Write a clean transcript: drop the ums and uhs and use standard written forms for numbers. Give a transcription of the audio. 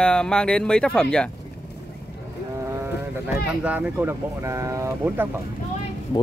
Mang đến mấy tác phẩm nhỉ? Đợt này tham gia với câu lạc bộ là 4 tác phẩm.